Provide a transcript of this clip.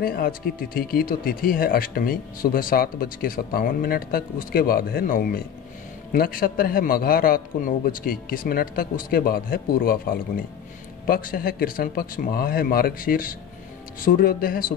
आज की तिथि की तो तिथि है अष्टमी, सुबह 7:57 तक, उसके बाद है नवमी। नक्षत्र है मघा, रात को 9:21 तक, उसके बाद है पूर्वा फाल्गुनी। पक्ष है कृष्ण पक्ष, माह है मार्गशीर्ष। सूर्योदय है सुबह।